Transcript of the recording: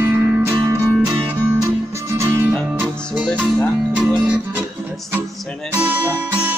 Tanto sole stanco e presto se ne sta.